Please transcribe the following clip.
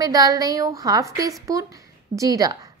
मैं डाल रही हूँ हाफ टी स्पून जीरा।